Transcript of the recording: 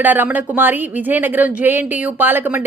Ramanakumari, Vizianagaram JNTU పాలక మండలి.